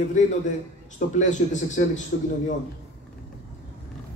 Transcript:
Διευρύνονται στο πλαίσιο της εξέλιξης των κοινωνιών.